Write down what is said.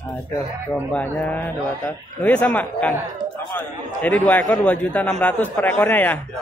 Nah, itu dombanya 2 tahun. Lu sama, Kang? Jadi 2 ekor 2.600.000 per ekornya ya.